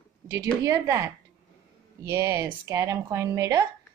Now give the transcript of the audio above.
Did you hear that? Yes, Carrom coin made a